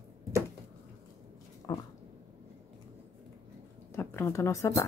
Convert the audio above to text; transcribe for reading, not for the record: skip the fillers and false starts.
Ó. Tá pronta a nossa base.